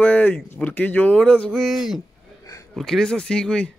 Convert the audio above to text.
Güey, ¿por qué lloras, güey? ¿Por qué eres así, güey?